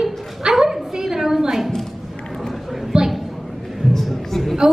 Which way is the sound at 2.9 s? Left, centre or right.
Right.